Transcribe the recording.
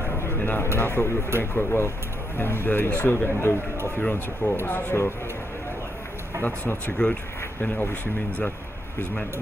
And I thought we were playing quite well, and you're still getting booed off your own supporters, so that's not so good. And it obviously means that there's